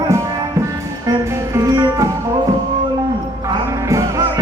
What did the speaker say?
เป็นสีตำบลอำเภอ